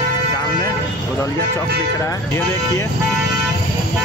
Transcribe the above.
सामने गोदौलिया चौक दिख रहा है, ये देखिए।